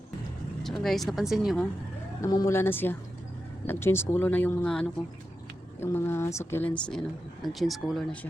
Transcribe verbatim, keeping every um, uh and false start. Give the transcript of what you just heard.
Tsaka guys, napansin niyo oh, namumula na siya. Nag-change color na yung mga ano ko, yung mga succulents, ayan oh, nag-change color na siya.